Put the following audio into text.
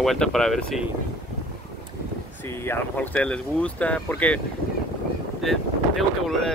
Vuelta para ver si a lo mejor a ustedes les gusta, porque tengo que volver a